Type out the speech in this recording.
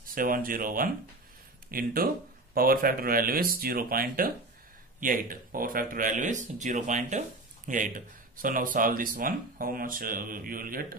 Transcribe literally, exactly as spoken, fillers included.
seven zero one into power factor value is zero point eight. Power factor value is zero point eight. So now solve this one. How much uh, you will get?